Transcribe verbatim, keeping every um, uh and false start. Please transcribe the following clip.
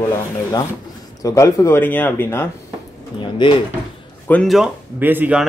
வாங்கினது தான். ஸோ கல்ஃபுக்கு வரீங்க அப்படின்னா நீங்கள் வந்து கொஞ்சம் பேசிக்கான.